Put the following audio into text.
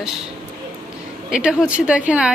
এটা হচ্ছে দেখেন।